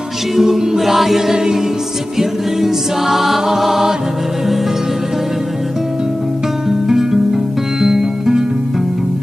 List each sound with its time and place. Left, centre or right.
0.4 s choir: centre
1.3 s music: centre
6.9 s music: centre